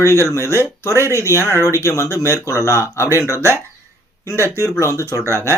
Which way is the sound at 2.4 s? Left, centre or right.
Left.